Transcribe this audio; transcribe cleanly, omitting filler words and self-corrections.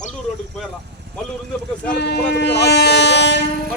மல்லூர் ரோட்டுக்கு போயிடலாம். மல்லூர் இருந்து பக்கம் சேலத்துக்கு போகலாம், அந்த பக்கம் ராசிபுரம்.